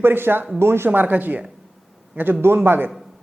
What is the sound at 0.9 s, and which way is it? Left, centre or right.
A man's voice, right.